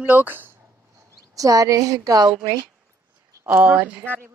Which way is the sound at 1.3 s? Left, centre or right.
Right.